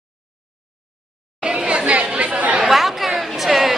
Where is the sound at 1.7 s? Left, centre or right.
Right.